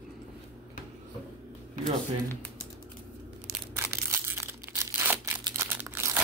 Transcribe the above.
You're up, Peyton.